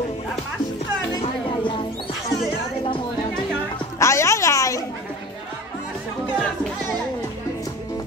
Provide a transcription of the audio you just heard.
Tá machucando, hein? Ai, ai, ai. Ai, ai, ai.